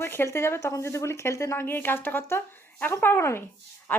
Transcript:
খেলতে যাবে তখন যদি বলি খেলতে না গিয়ে কাজটা করতো, এখন পারবো না আমি। আর।